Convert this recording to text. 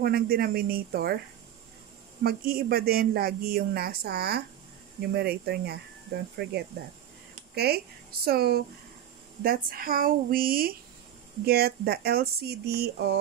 Ng denominator, mag-iiba din lagi yung nasa numerator niya. Don't forget that. Okay? So, that's how we get the LCD.